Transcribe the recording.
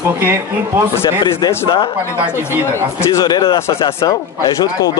Porque um poço Você é presidente da qualidade de vida. Tesoureira da associação, é junto com o